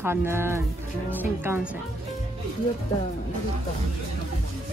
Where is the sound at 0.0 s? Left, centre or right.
Centre.